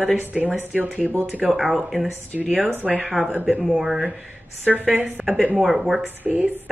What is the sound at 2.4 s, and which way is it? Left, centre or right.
Speech, right.